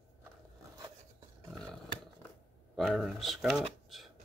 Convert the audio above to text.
Byron Scott.